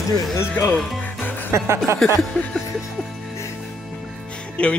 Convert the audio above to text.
Do it. Let's go. Yeah, we